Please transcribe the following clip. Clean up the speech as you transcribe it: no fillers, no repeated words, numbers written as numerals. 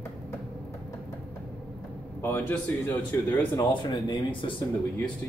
Oh, and just so you know too, there is an alternate naming system that we used to